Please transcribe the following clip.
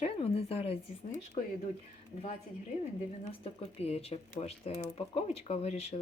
Вони зараз зі знижкою йдуть 20 гривень 90 копійочок коштує упаковочка. Вирішила.